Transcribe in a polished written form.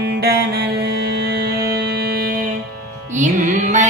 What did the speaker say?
இம்மை.